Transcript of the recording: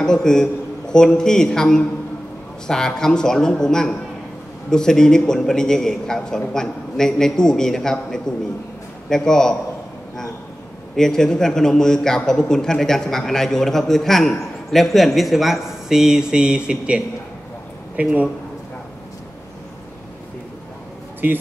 ก็คือคนที่ทำ ศาสตร์คำสอนหลวงปู่มั่น ดุษฎีนิพนธ์ปริญญาเอกครับสอนหลวงปู่มั่นในตู้มีนะครับในตู้มี แล้วก็ เรียนเชิญทุกท่านพนมมือกราบขอบพระคุณท่านอาจารย์สมัครอนายโยนะครับคือท่านและเพื่อนวิศวะ CC17 เทคโน